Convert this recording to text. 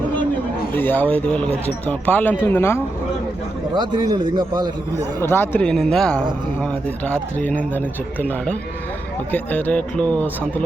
55,000గా చెప్తున్నా. పాలు ఎంత ఉందినా? రాత్రి ఇంకా పాలు ఎట్లా పిండేది? రాత్రి ఎనిందా? అది రాత్రి ఎనిందని చెప్తున్నాడు. ఓకే, రేట్లు సంతలో.